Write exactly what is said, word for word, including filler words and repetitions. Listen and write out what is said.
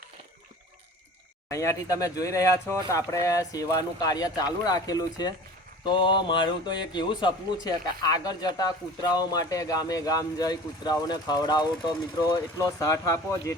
અહીંયાથી તમે જોઈ રહ્યા છો તો આપણે સેવાનું કાર્ય ચાલુ રાખેલું છે. તો મારું તો એક એવું સપનું છે કે આગળ જતા કૂતરાઓ માટે ગામે ગામ જઈ કૂતરાઓને ખવડાવું. તો મિત્રો, એટલો સાથ આપો જે.